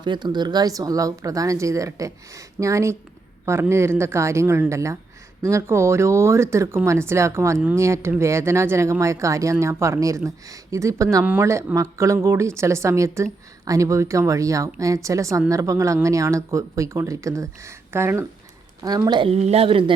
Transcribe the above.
ആഫിയത്തും ദീർഘായുസ്സും അള്ളാഹു പ്രദാനം ചെയ്തു തരട്ടെ. ഞാനീ പറഞ്ഞു തരുന്ന കാര്യങ്ങളുണ്ടല്ലോ, നിങ്ങൾക്ക് ഓരോരുത്തർക്കും മനസ്സിലാക്കുമ്പോൾ അങ്ങേയറ്റം വേദനാജനകമായ കാര്യമാണ് ഞാൻ പറഞ്ഞു തരുന്നത്. ഇതിപ്പം നമ്മളെ മക്കളും കൂടി ചില സമയത്ത് അനുഭവിക്കാൻ വഴിയാവും. ചില സന്ദർഭങ്ങൾ അങ്ങനെയാണ് പോയിക്കൊണ്ടിരിക്കുന്നത്. കാരണം നമ്മളെല്ലാവരും തന്നെ.